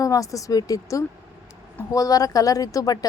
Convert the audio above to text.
ಮಸ್ತ್ ಸ್ವೀಟ್ ಇತ್ತು. ಹೋದ ವಾರ ಕಲರ್ ಇತ್ತು, ಬಟ್.